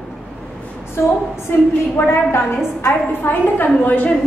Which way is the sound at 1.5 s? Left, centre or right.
Left.